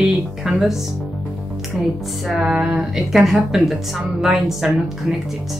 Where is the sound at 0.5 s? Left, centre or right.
Centre.